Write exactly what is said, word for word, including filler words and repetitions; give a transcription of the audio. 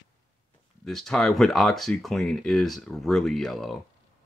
This tie with OxiClean is really yellow.